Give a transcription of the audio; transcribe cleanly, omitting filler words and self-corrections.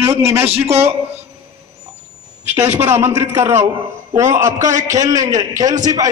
निमेश जी को स्टेज पर आमंत्रित कर रहा हूं। वो आपका एक खेल लेंगे। खेल सिर्फ।